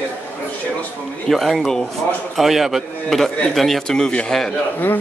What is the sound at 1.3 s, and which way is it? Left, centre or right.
A man's voice, centre.